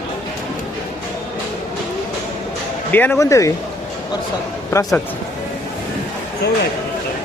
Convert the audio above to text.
बियाणं कोणतं आहे? प्रसाद.